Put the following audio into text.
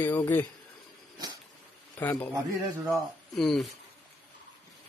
โอเค ဖမ်းပေါ့။ ဘာဖြစ်လဲဆိုတော့ อืม။